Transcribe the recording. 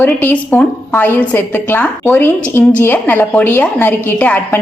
1 teaspoon oil சேர்த்துக்கலாம். 1 inch இஞ்சியை நல்லா பொடியா நறுக்கிட்டு ஆட்.